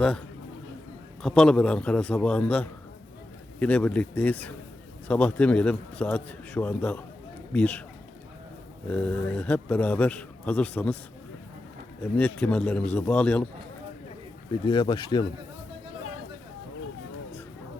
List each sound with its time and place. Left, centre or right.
1.2 s a man's voice: centre
8.9 s speech: centre
12.1 s a man's voice: centre
14.7 s speech: centre